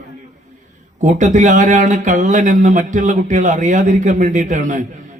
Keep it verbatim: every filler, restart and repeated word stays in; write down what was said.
കൂട്ടത്തിൽ ആരാണ് കള്ളനെന്ന് മറ്റുള്ള കുട്ടികൾ അറിയാതിരിക്കാൻ വേണ്ടിയിട്ടാണ്.